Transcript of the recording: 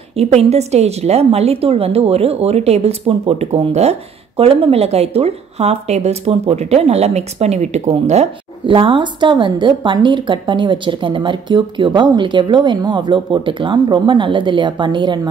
இப்போ இந்த ஸ்டேஜில் மல்லித்தூள் வந்து ஒரு டேபிள் ஸ்பூன் போட்டுக்கோங்க. குழம்பு மிளகாய் தூள் half table spoon போட்டுட்டு நல்லா மிக்ஸ் பண்ணி விட்டுக்கோங்க. லாஸ்ட்டாக வந்து பன்னீர் கட் பண்ணி வச்சுருக்கேன். இந்த மாதிரி க்யூப் க்யூபாக உங்களுக்கு எவ்வளோ வேணுமோ அவ்வளோ போட்டுக்கலாம். ரொம்ப நல்லது இல்லையா பன்னீர் அண்ட்